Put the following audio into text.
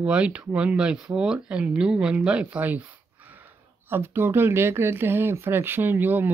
White 1/4 and blue 1/5। अब total देख लेते हैं फ्रैक्शन जो।